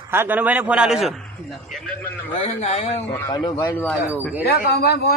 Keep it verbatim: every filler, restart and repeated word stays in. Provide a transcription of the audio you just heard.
હા, કનુભાઈને ફોન આલું છું. કનુભાઈ નું આવ્યું.